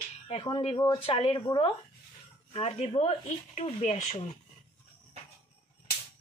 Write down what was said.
এখন দিব চালের গুঁড়ো আর দিব একটু বেসন।